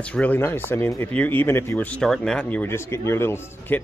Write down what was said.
It's really nice. I mean, even if you were starting out and you were just getting your little kit.